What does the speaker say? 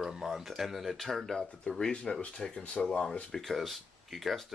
A month, and then it turned out that the reason it was taking so long is because, you guessed